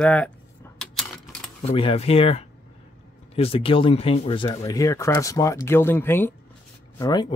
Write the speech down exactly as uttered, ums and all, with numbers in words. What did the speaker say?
That. What do we have here? Here's the gilding paint. Where's that? Right here. CraftSmart gilding paint. All right.